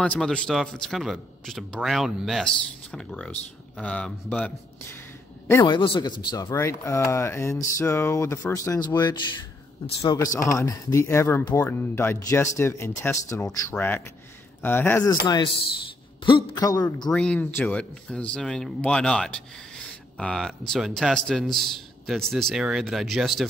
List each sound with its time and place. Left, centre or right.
0.0 s speech: centre
5.5 s speech: centre
17.1 s speech: centre